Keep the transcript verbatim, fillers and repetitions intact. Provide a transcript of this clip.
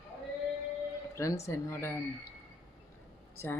Friends, என்னோட.